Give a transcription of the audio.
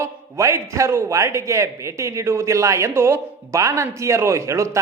ವೈದ್ಯರು ವಾರ್ಡಿಗೆ ಭೇಟಿ ನೀಡುವುದಿಲ್ಲ ಎಂದು ಬಾಣಂತಿಯರು ಹೇಳುತ್ತಾರೆ.